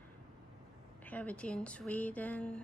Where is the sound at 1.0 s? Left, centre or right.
Centre.